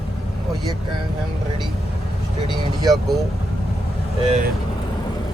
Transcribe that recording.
होई गे can Shan ready, steady India go. ते।